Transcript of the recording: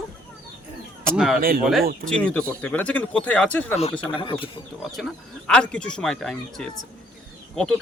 আপনার কি বলে চিহ্নিত করতে পেরেছে, কিন্তু কোথায় আছে সেটা লোকেশন এখন লোকেট করতে পারছে না। আর কিছু সময় টাইম চেয়েছে। কত।